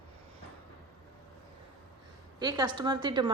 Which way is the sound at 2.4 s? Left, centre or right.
Centre.